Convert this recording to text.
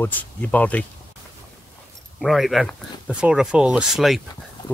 Your body. Right then, before I fall asleep,